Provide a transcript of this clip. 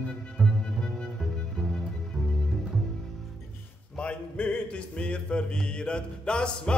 Mein Gemüt ist mir verwirret, das